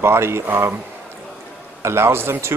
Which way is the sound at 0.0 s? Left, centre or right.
Right.